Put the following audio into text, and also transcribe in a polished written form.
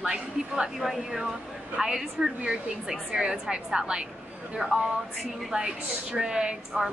Like the people at BYU. I just heard weird things like stereotypes that like they're all too like strict or